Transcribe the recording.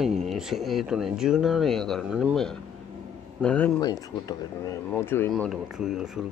にね、17年やから何年前や、7年前に作ったけどね、もちろん今でも通用する。